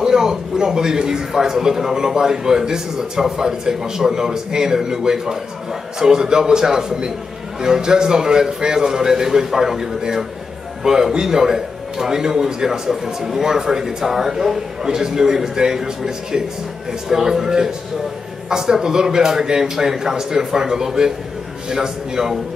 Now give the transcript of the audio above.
We don't believe in easy fights or looking over nobody, but this is a tough fight to take on short notice and at a new weight class. So it's a double challenge for me. You know, the judges don't know that, the fans don't know that, they really probably don't give a damn. But we know that, and we knew what we was getting ourselves into. We weren't afraid to get tired. We just knew he was dangerous with his kicks and stay away from the kicks. I stepped a little bit out of the game plan and kind of stood in front of him a little bit. And that's, you know,